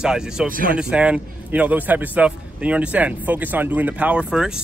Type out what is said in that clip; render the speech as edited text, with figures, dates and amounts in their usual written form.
Sizes. So if you understand, you know, those type of stuff, then you understand. Focus on doing the power first.